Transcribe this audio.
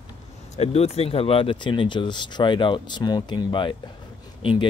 I do think a lot of teenagers tried out smoking by engaging.